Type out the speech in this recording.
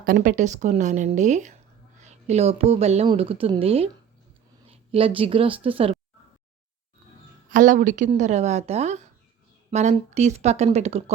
పక్కన పెట్టేసుకున్నానండి. ఈలోపు బెల్లం ఉడుకుతుంది. ఇలా జిగురు వస్తే అలా ఉడికిన తర్వాత మనం తీసి పక్కన.